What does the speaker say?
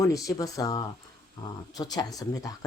씹어서 좋지 않습니다.